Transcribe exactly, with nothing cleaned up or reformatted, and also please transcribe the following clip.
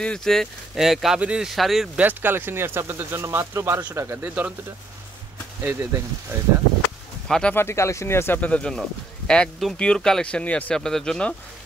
কাবেরীর শাড়ির best collection নিয়ে আসছে আপনাদের জন্য মাত্র বারোশো টাকা। দিয়ে ধরেন তো এটা, এই যে দেখেন, এটা ফাটাফাটি কালেকশন নিয়ে আসছে আপনাদের জন্য, একদম পিওর কালেকশন নিয়ে আসছে আপনাদের জন্য।